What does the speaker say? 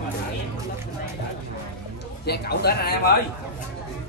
Xe cẩu tới nè em ơi.